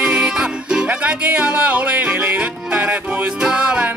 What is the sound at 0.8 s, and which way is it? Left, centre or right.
Music, right.